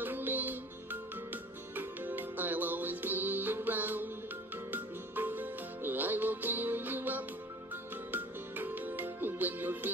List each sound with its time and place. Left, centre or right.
0.0 s music: right